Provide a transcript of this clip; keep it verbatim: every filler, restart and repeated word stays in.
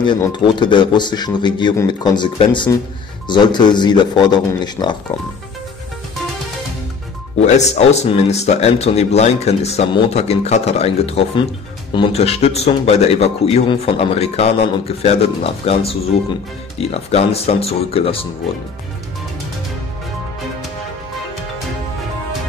Und drohte der russischen Regierung mit Konsequenzen, sollte sie der Forderung nicht nachkommen. U S-Außenminister Antony Blinken ist am Montag in Katar eingetroffen, um Unterstützung bei der Evakuierung von Amerikanern und gefährdeten Afghanen zu suchen, die in Afghanistan zurückgelassen wurden.